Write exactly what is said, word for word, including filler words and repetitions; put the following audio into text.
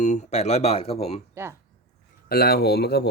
แปดร้อยบาทครับผม จ้ะ ลาโหมครับผม.